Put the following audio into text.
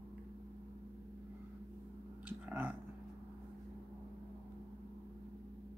Alright.